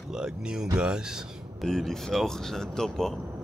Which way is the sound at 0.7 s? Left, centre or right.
Centre.